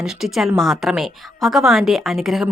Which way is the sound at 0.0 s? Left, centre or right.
Centre.